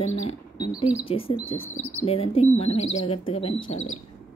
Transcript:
అంటే ఇచ్చేసి వచ్చేస్తాం, లేదంటే ఇంక మనమే జాగ్రత్తగా పెంచాలి.